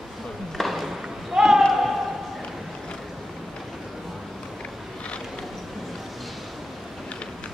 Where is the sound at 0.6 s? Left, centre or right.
Centre.